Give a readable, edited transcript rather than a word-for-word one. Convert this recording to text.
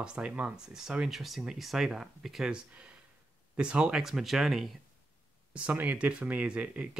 Last 8 months. It's so interesting that you say that, because this whole eczema journey, something it did for me is it